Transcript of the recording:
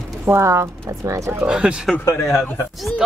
Wow, that's magical. I'm so glad I have that. Just